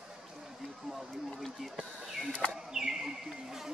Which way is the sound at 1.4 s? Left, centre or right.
Centre.